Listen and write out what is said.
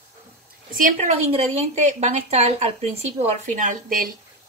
Siempre los ingredientes van a estar al principio o al final del